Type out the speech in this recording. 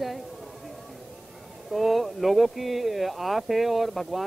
जाए। तो लोगों की आस है और भगवान।